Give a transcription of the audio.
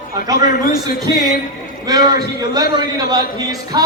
Governor Moon Kim, where he elaborated about his.